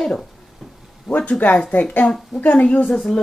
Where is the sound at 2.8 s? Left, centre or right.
Centre.